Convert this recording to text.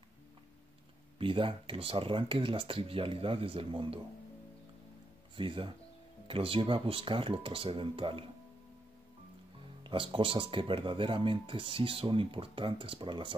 Vida que los arranque de las trivialidades del mundo. Vida que los lleve a buscar lo trascendental. Las cosas que verdaderamente sí son importantes para las